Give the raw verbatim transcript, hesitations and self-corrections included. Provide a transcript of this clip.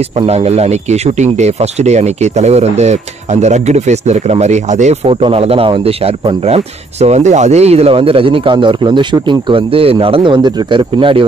பண்ணாங்கல்ல அன்னைக்கு shooting day first day அன்னைக்கு தலைவர் வந்து அந்த ரக்குடு ஃபேஸில் இருக்கிற மாதிரி அதே ஃபோட்டோனால தான் நான் வந்து ஷேர் பண்ணுறேன். ஸோ வந்து அதே இதில் வந்து ரஜினிகாந்த் அவர்கள் வந்து ஷூட்டிங்க்கு வந்து நடந்து வந்துட்டு இருக்காரு. பின்னாடி.